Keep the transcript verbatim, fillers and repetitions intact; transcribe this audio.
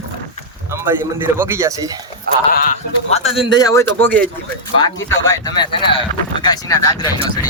અંબાજી મંદિરે પહોંચી ગયા છીએ. માતાજીની દયા હોય તો પોગી જ ભાઈ. બાકી તો ભાઈ તમે છે ને અગાશીના દાદરા નો ચડી.